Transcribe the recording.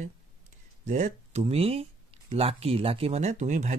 যে তুমি লাকি, লাকি মানে তুমি ভাগ্য।